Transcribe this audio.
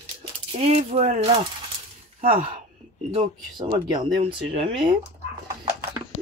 Et voilà. Ah, donc ça on va le garder, on ne sait jamais.